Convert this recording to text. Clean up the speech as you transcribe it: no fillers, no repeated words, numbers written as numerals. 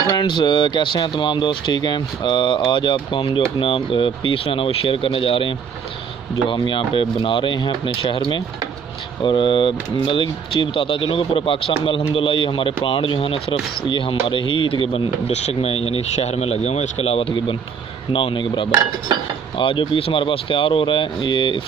Friends, कैसे हैं तमाम दोस्त? ठीक हैं। आज आपको हम जो अपना पीस है ना वो शेयर करने जा रहे हैं, जो हम यहाँ पे बना रहे हैं अपने शहर में। और मतलब एक चीज़ बताता चलूँ कि पूरे पाकिस्तान में अल्हम्दुलिल्लाह ये हमारे प्लांट जो है ना सिर्फ ये हमारे ही तकरीबन डिस्ट्रिक्ट में यानी शहर में लगे हुए हैं, इसके अलावा तकरीबन ना होने के बराबर। आज जो पीस हमारे पास तैयार हो रहा है ये।